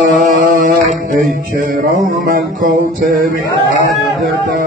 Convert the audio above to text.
ای کرام الکاتبین.